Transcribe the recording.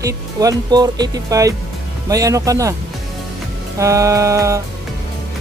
1485, may ano ka na.